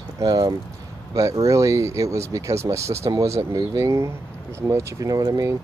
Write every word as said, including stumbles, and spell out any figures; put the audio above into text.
Um, but really it was because my system wasn't moving as much, if you know what I mean.